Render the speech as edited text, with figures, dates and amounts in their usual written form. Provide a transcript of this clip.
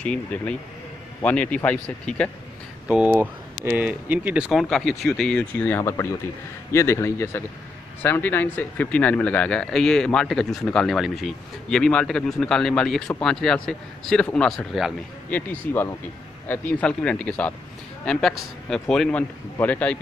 Machine देख लें 185 से, ठीक है। तो इनकी डिस्काउंट काफ़ी अच्छी होती है, ये जो चीज़ें यहाँ पर पड़ी होती है। ये देख लें जैसा कि 79 से 59 में लगाया गया है। ये माल्टे का जूस निकालने वाली मशीन, ये भी माल्टे का जूस निकालने वाली 105 रियाल से सिर्फ 59 रियाल में, ATC वालों की 3 साल की वारंटी के साथ। एम्पेक्स 4 in 1 बड़े टाइप।